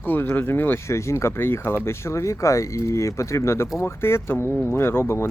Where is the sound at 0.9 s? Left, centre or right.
Left.